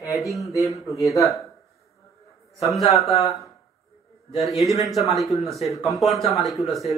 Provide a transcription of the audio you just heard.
Adding them together. समजा आता जर एलिमेंटचा मॉलिक्यूल नसेल, कंपाऊंडचा मॉलिक्यूल असेल.